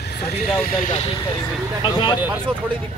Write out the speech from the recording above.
सुविधा उधर ठीक करी हुई। परसों थोड़ी।